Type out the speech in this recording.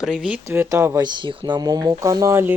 Привіт, вітаю вас всіх на моєму каналі.